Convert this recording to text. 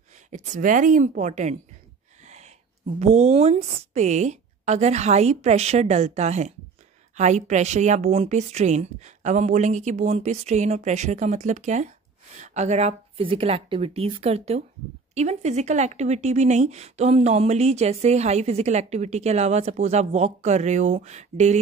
It's very important. Bones पे अगर high pressure डलता है, हाई प्रेशर या बोन पे स्ट्रेन, अब हम बोलेंगे कि बोन पे स्ट्रेन और प्रेशर का मतलब क्या है। अगर आप फिजिकल एक्टिविटीज़ करते हो, even physical activity भी नहीं तो हम नॉर्मली जैसे high physical activity के अलावा सपोज आप वॉक कर रहे हो डेली।